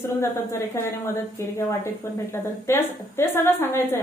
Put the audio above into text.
विसरून जातात जर एखाद्याने मदत केली किंवा वाटेत पण भेटला तर ते सगळं सांगायचं आहे.